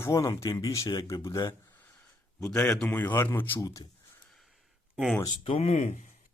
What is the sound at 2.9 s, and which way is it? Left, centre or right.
Speech, left.